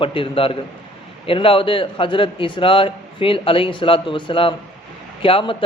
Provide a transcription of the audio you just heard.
பட்டிருந்தார்கள். இரண்டாவது, ஹஜ்ரத் இஸ்ராஃபீல் அலைஹி ஸலாத்து வஸ்ஸலாம் கியாமத்.